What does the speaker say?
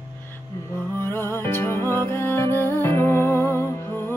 멀어져가는 오후.